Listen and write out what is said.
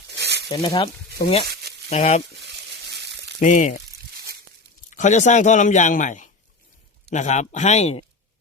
เห็นไหมครับ ตรงเนี้ยนะครับ นี่ เขาจะสร้างท่อน้ำยางใหม่ นะครับ ให้